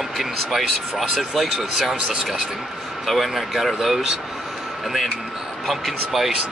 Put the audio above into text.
Pumpkin spice Frosted Flakes, which sounds disgusting. So I went and got her those. And then pumpkin spice.